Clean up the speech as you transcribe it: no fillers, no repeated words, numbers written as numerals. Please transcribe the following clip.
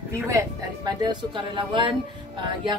VWEF daripada sukarelawan yang